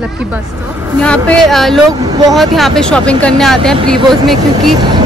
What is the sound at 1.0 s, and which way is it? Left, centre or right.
Speech, centre.